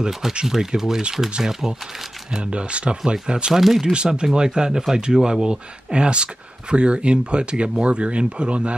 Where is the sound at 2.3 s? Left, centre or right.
Right.